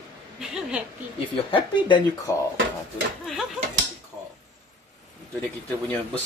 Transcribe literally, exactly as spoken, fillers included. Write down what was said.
Happy. If you're happy, then you call. Ha, tu lah. Happy call. Itu dia kita punya.